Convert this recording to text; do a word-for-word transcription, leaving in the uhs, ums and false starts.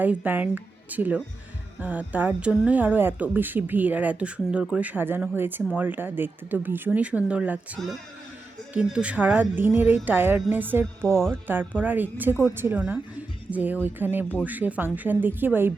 Live band ছিল, তার জন্যই আরও এত বেশি ভিড় আর এত সুন্দর করে সাজানো হয়েছে মলটা, দেখতে তো ভীষণই সুন্দর লাগছিল। কিন্তু সারা দিনের এই টায়ার্ডনেসের পর তারপর আর ইচ্ছে করছিল না যে ওইখানে বসে ফাংশন দেখি বা এই।